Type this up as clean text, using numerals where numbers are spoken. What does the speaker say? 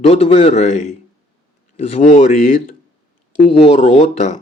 До дверей, з воріт, у ворота.